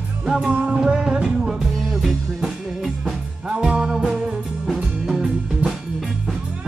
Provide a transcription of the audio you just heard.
I wanna wish you a Merry Christmas. I wanna wish you a Merry Christmas.